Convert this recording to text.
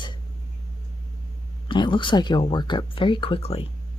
It looks like it'll work up very quickly.